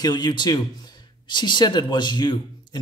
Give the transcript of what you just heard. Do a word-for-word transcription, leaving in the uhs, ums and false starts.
Kill you too. She said it was you.